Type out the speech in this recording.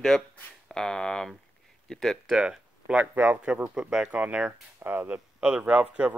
Up, get that black valve cover put back on there. The other valve cover.